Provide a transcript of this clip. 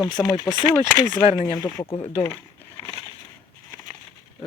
Самої посилочки, з зверненням до